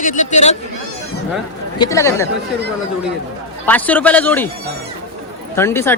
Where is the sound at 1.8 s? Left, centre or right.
Centre.